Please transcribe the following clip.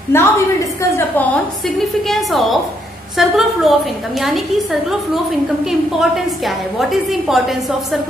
Now we will discuss upon significance of circular flow of income, यानी कि circular flow of income के importance क्या है। What is the importance of circular